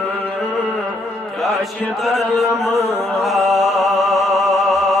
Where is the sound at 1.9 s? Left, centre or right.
Centre.